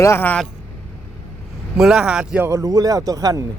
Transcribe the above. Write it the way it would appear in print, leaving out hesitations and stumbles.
มื้อละห้าเที่ยวก็รู้แล้วตัวคันนี่